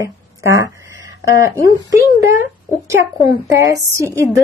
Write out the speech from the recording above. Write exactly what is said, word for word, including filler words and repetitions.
tá? Uh, entenda o que acontece e